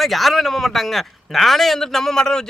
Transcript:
யாருமே நம்ப மாட்டாங்க. நானே வந்துட்டு நம்ப மாட்டேன்னு.